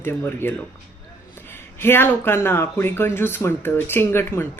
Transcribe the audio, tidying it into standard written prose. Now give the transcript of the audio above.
मध्यमवर्गीय लोक. ह्या लोकांना कुणी कंजूस म्हणतं, चेंगट म्हणतं.